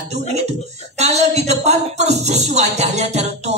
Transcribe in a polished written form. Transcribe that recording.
Gitu. Kalau di depan persis wajahnya cara.